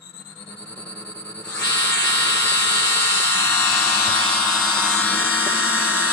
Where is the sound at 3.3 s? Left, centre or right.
Left.